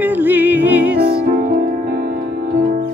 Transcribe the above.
Release.